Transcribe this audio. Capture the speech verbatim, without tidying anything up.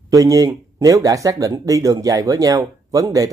Tuy nhiên, nếu đã xác định đi đường dài với nhau, vấn đề.